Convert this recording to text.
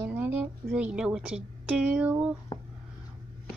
And I didn't really know what to do.